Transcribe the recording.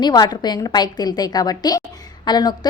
Water పోయంగానే పైకి తేలుతాయి కాబట్టి అలా నొక్కితే.